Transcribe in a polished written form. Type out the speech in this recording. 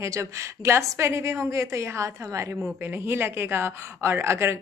जब ग्लव्स पहने हुए होंगे तो ये हाथ हमारे मुंह पे नहीं लगेगा और अगर।